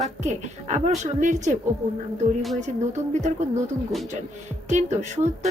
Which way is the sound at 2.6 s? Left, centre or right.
Right.